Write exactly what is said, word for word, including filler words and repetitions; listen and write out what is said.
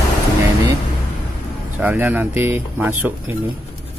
Ujungnya ini, soalnya nanti masuk ini.